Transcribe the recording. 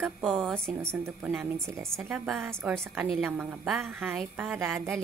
Po, sinusundo po namin sila sa labas or sa kanilang mga bahay para dali.